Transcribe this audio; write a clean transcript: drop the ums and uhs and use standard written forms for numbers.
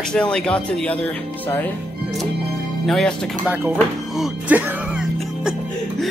Accidentally got to the other side. Now he has to come back over.